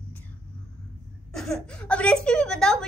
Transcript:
अब रेसिपी भी बताओ।